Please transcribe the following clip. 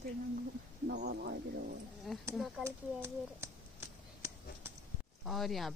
नकल किया फिर। और यहाँ।